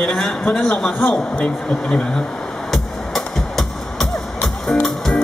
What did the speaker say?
นะฮะเพราะนั้นเรามาเข้าเพลงสนุกกันดีกว่าครับ